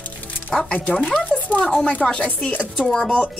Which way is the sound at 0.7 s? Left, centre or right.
Left.